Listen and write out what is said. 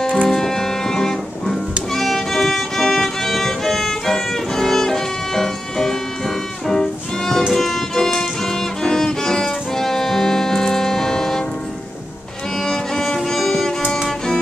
(no speech)